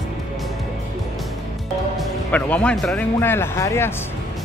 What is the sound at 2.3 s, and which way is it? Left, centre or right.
Speech, centre.